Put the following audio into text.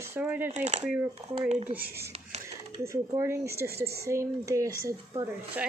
Sorry that I pre-recorded this. This recording is just the same day as the butter. So.